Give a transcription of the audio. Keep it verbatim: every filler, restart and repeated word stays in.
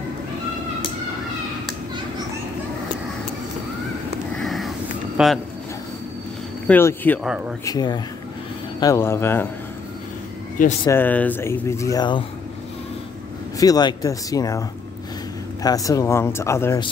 But really cute artwork here. I love it. Just says A B D L. If you like this, you know, pass it along to others.